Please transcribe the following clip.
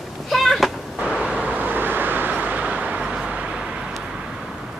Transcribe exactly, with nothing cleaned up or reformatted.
Her.